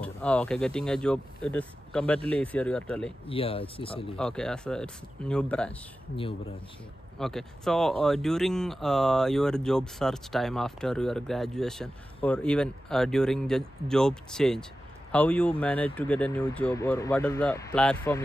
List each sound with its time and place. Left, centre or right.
0.0 s speech: centre
3.3 s speech: centre
4.2 s speech: centre
7.2 s speech: centre